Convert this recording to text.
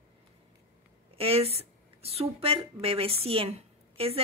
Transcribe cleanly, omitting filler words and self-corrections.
Es Super BB100. Es de